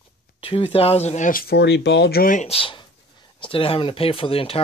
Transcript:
2000 S40 ball joints instead of having to pay for the entire